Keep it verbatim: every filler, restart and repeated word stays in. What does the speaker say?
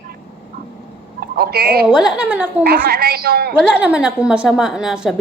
Okay? Oh, wala naman ako mas Tama na yung wala naman ako masama na sabihin.